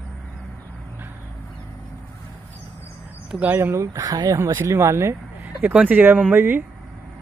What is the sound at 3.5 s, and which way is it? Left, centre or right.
Speech, right.